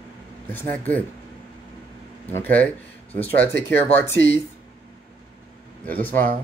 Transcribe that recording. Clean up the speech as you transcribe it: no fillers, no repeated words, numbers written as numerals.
That's not good. Okay? So let's try to take care of our teeth. There's a smile.